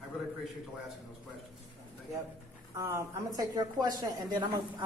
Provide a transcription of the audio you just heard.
I really appreciate y'all asking those questions. Thank you. Yep. I'm gonna take your question and then I'm gonna